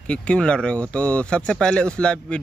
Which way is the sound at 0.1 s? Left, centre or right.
Left.